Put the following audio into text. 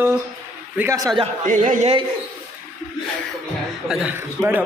विकास आजा, ये आजा बैठो।